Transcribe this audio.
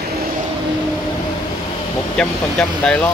100% Đài Loan.